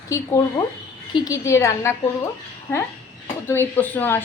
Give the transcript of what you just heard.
কি করব, কি কি দিয়ে রান্না করব? হ্যাঁ, প্রথমেই প্রশ্ন।